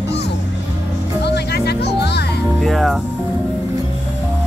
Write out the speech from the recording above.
Oh my gosh, that's a lot. Yeah.